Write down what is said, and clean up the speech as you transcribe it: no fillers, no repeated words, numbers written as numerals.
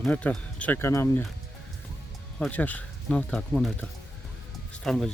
Moneta czeka na mnie. Chociaż, no tak, moneta. Stan będzie.